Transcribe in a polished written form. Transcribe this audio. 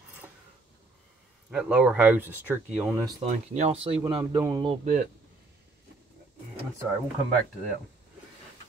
That lower hose is tricky on this thing. Can y'all see what I'm doing a little bit? That's all right, we'll come back to that one.